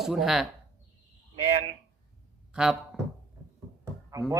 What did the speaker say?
05 แม่น ครับ ข้างบ